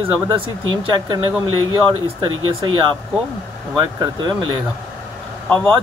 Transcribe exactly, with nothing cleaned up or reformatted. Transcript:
ज़बरदस्त सी theme check करने को मिलेगी और इस तरीके से ये आपको वर्क करते हुए मिलेगा। और वॉच।